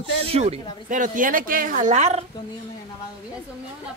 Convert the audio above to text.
Shuri. Pero tiene que jalar.